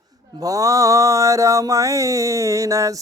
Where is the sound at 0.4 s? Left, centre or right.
Right.